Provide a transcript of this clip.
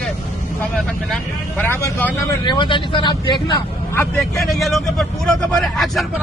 बराबर government Revanth Reddy sir, आप देखना, आप देखते नहीं, ये लोगों के ऊपर पूरा का पूरा एक्शन।